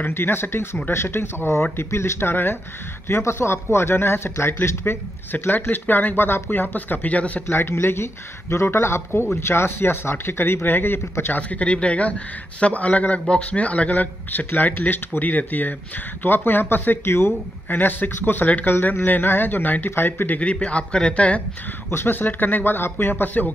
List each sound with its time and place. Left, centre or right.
0.1 s speech: left
3.1 s speech: left
7.1 s a man's voice: left
7.4 s speech: left
11.3 s a man's voice: left
17.6 s speech: left
20.3 s a man's voice: left
21.9 s speech: left